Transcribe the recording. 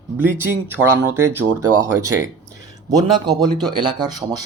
Bleaching ছড়ানোতে জোর দেওয়া হয়েছে। বন্যা কবলিত এলাকার সমস্যা।